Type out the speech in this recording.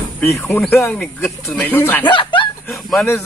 बेखौनो आंनि गोसोथोनायल' सानो माने।